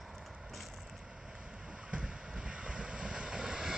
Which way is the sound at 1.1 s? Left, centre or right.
Right.